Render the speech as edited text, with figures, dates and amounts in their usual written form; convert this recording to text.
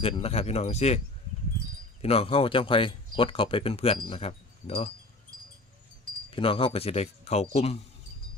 ขึ้นนะครับ พี่น้องสิ พี่น้องเฮาจังค่อยกดเข้าไปเป็นเพื่อนนะครับเดี๋ยว พี่น้องเฮาก็สิได้เข้ากลุ่ม